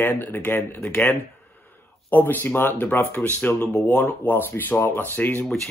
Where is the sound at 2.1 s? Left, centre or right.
Left.